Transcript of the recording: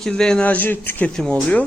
Şekilde enerji tüketimi oluyor.